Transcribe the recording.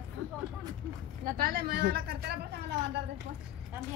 Natalia, me voy a llevar la cartera porque me la va a andar después. También.